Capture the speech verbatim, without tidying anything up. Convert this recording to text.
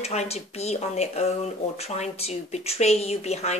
Trying to be on their own or trying to betray you behind.